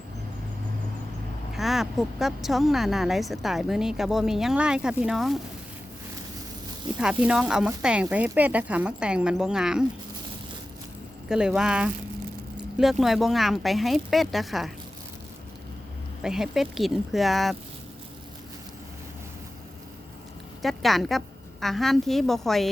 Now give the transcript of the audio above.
ค่ะพบกับช่องนานาไลฟ์สไตล์มื้อนี้กับโบมีหยังไล่ค่ะพี่น้อง อีพาพี่น้องเอามักแตงไปให้เป็ดนะคะมักแตงมันบ่งาม ก็เลยว่า เลือกหน่วยบ่งามไปให้เป็ดอะค่ะ ไปให้เป็ดกินเพื่อ จัดการกับอาหารที่บ่ค่อย